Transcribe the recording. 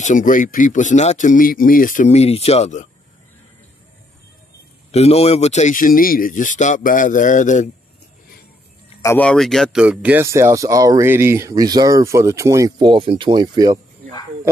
Some great people. It's not to meet me, it's to meet each other. There's no invitation needed. Just stop by there. I've already got the guest house already reserved for the 24th and 25th.